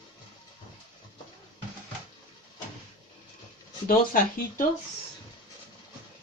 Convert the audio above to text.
Dos ajitos.